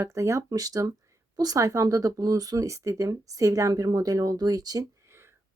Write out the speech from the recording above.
Da yapmıştım. Bu sayfamda da bulunsun istedim. Sevilen bir model olduğu için.